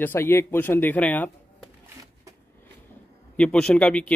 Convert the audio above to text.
जैसा ये एक पोर्शन देख रहे हैं आप, ये पोर्शन का भी।